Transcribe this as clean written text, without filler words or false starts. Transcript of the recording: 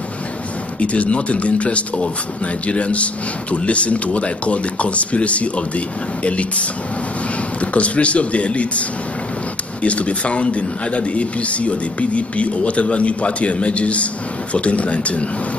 It is not in the interest of Nigerians to listen to what I call the conspiracy of the elite. The conspiracy of the elite is to be found in either the APC or the PDP or whatever new party emerges for 2019.